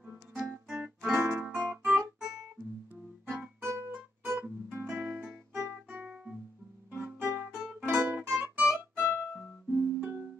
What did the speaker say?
(no speech)